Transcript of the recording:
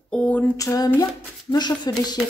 Und ja, mische für dich hier.